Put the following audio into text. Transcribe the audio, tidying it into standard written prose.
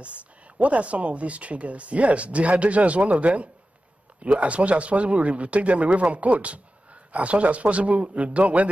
What are some of these triggers? Yes, dehydration is one of them. You, as much as possible, you take them away from cold. As much as possible, you don't, when